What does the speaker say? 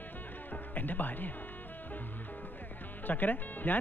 എന്റെ ഭാര്യ. ചക്കരെ, ഞാൻ.